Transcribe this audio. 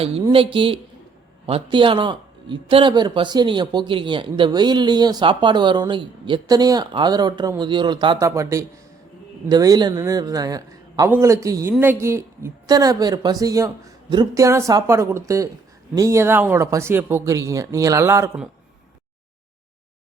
இன்னைக்கு மத்தியானம் இத்தனை பேர் பசியை நீங்கள் போக்கிருக்கீங்க. இந்த வெயில்லையும் சாப்பாடு வரும்னு எத்தனையோ ஆதரவற்ற முதியோர்கள் தாத்தா பாட்டி இந்த வெயிலில் நின்று இருந்தாங்க. அவங்களுக்கு இன்னைக்கு இத்தனை பேர் பசிக்கும் திருப்தியான சாப்பாடு கொடுத்து நீங்கள் தான் அவங்களோட பசியை போக்குறீங்க. நீங்கள் நல்லா இருக்கணும்.